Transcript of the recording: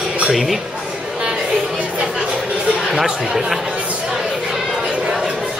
Creamy. Nicely bitter.